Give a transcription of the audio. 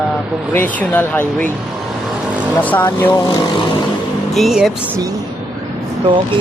Congressional Highway. Nasaan yung KFC. So, ang